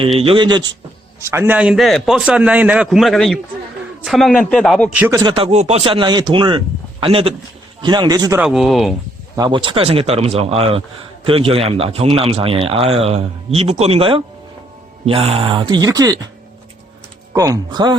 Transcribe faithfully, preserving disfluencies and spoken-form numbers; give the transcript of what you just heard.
여기 이제 안내양인데 버스 안내양이 내가 국문학교 삼 학년 때 나보고 귀엽게 생겼다고 버스 안내양이 돈을 안 내, 그냥 내주더라고. 나보고 착하게 생겼다 그러면서. 아유, 그런 기억이 납니다. 경남상해. 아유, 이부껌인가요? 야, 또 이렇게 껌. 아.